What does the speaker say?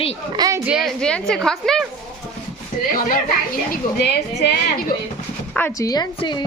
એ GNC ખસ ને. Dress છે. આ જીએનસી.